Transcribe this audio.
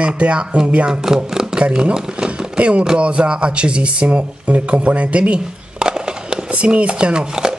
A un bianco carino e un rosa accesissimo nel componente B. Si mischiano.